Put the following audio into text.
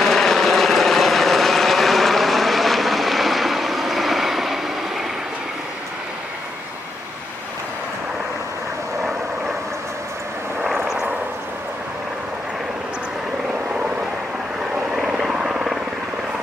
(no speech)